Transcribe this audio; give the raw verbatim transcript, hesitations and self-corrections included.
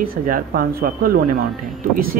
हज़ार पाँच सौ आपका लोन अमाउंट है। तो इसी।